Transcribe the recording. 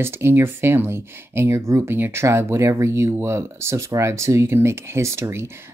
Just in your family, in your group, in your tribe, whatever you subscribe to, you can make history.